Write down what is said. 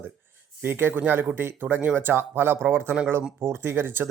PK Kunhalikutty തുടങ്ങിവെച്ച പല പ്രവർത്തനങ്ങളും പൂർത്തീകരിച്ചത്.